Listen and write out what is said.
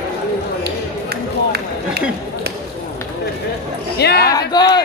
Ya, bagus.